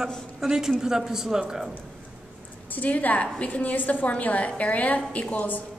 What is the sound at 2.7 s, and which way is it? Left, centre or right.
A woman's voice, left.